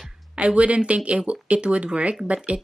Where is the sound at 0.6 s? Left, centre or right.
Right.